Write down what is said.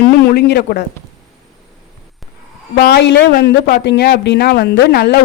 மென்று முழுங்கிடக்கூடாது. வாயிலே வந்து பார்த்தீங்க அப்படின்னா வந்து நல்லா.